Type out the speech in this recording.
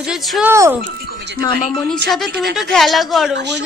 বুঝেছো? মামামণির সাথে তুমি একটু খেলা করো।